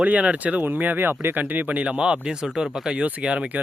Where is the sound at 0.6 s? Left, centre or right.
Right; by 3.0 s centre.